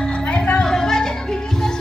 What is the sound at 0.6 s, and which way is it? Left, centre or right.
Music, centre.